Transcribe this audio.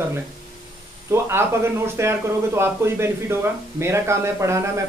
कर लें। तो आप अगर नोट्स तैयार करोगे तो आपको ही बेनिफिट होगा। मेरा काम है पढ़ाना, मैं।